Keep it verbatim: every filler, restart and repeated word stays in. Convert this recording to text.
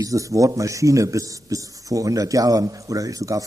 Dieses Wort Maschine bis, bis vor hundert Jahren oder sogar